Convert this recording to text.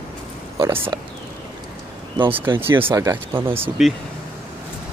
Bora, sabe. Dá uns cantinhos, Sagat, pra nós subir.